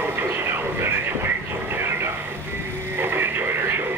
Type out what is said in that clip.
Personnel of Bennett Waynes from Canada. Hope you enjoyed our show.